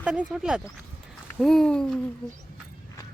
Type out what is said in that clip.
तरी सुटला तो.